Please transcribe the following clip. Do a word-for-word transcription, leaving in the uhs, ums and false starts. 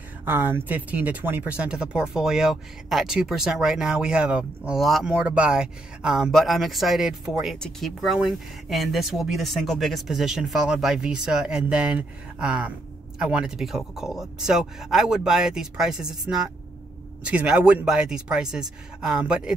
Um, fifteen to twenty percent of the portfolio. At two percent right now, we have a, a lot more to buy, um, but I'm excited for it to keep growing, and this will be the single biggest position, followed by Visa, and then um, I want it to be Coca-Cola. So I would buy at these prices. It's not, excuse me, I wouldn't buy at these prices, um, but it